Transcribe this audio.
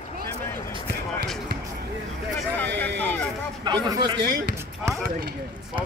This the first game? Second game.